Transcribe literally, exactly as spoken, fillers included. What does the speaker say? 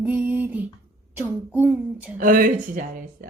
니니 정궁차. 옳지, 잘했어.